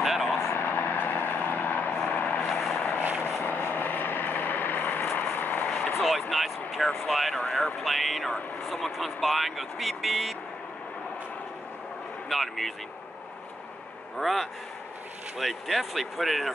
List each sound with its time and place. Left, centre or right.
0.0 s vehicle: centre
0.4 s vehicle: left
2.4 s vehicle: centre
3.2 s vehicle: left
5.9 s vehicle: centre
6.3 s speech: centre
7.8 s speech: centre
12.3 s speech: centre
14.1 s speech: centre